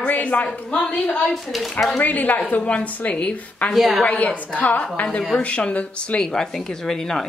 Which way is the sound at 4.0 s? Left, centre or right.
Left.